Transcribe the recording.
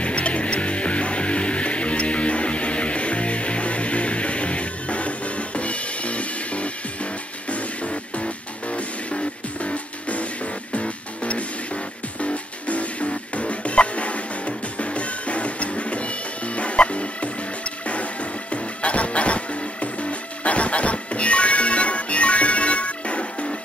(no speech)